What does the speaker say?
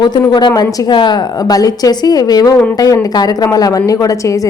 పోతును కూడా మంచిగా బలిచ్చేసి ఏవేవో ఉంటాయండి కార్యక్రమాలు, అవన్నీ కూడా చేసి.